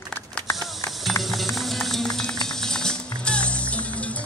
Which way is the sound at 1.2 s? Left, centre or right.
Centre.